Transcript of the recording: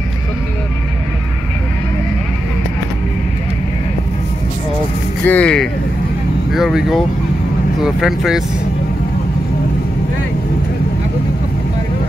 Okay, here we go to the front face.